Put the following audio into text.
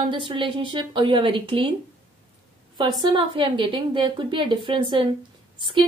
On this relationship, or you are very clean. For some of you, I'm getting there could be a difference in skin.